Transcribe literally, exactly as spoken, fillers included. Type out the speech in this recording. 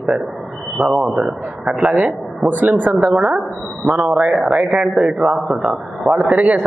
చెప్పారు భగవంతుడు. అట్లాగే ముస్లిమ్స్ అంతా కూడా మనం రై రైట్ హ్యాండ్తో ఇటు రాస్తుంటాం, వాళ్ళు తిరిగేసి.